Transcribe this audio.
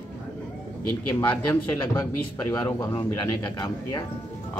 इनके माध्यम से लगभग 20 परिवारों को हम लोग मिलाने का काम किया।